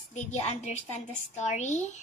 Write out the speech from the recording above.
Did you understand the story?